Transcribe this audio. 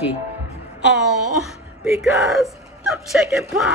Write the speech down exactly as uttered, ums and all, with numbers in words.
Oh, because of chicken pox.